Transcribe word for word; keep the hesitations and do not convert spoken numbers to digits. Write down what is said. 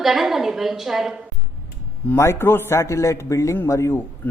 ఘనంగా నిర్వహించారు. Micro satellite building మరియు.